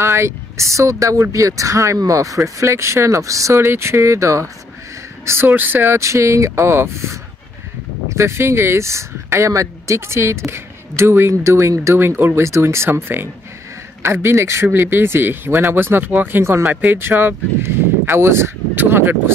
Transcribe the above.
I thought that would be a time of reflection, of solitude, of soul searching, of... The thing is, I am addicted doing, doing, doing, always doing something. I've been extremely busy. When I was not working on my paid job, I was 200%